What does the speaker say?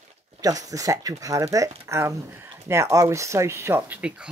Just the satchel part of it. Now, I was so shocked because